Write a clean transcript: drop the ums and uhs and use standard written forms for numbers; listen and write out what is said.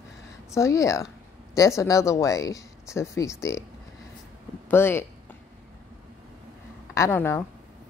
So yeah, that's another way to fix that. But I don't know.